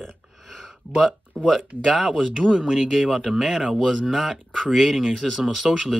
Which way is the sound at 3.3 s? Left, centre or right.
Right.